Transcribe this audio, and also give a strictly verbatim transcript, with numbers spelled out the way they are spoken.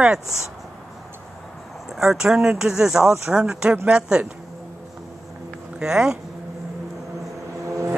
Cigarettes are turned into this alternative method. Okay?